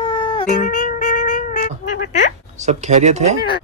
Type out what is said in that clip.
सब खैरियत है?